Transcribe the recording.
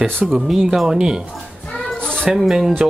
すぐ右側に洗面所。